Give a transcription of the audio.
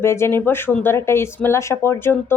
ভেজে নিব সুন্দর একটা স্মেল আসা পর্যন্ত।